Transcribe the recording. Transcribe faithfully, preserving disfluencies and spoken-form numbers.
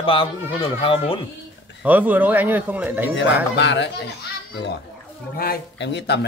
Ba cũng không được hai ba bốn. Thôi vừa thôi anh ơi, không lại đánh quá. Thế là một ba đấy anh ạ. Được rồi. Một hai. Em nghĩ tầm này.